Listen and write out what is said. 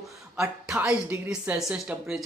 28 degree Celsius temperature.